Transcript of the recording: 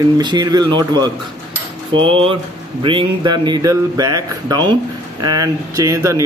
Machine will not work. For bring the needle back down and change the needle.